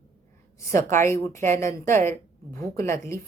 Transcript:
सकाळी उठल्यानंतर भूक लागली.